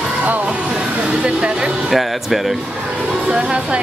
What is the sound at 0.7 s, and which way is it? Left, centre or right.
Speech, right.